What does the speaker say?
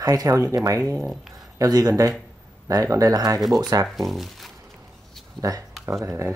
Hay theo những cái máy LG gần đây. Đấy, còn đây là hai cái bộ sạc đây, các bác có thể thấy.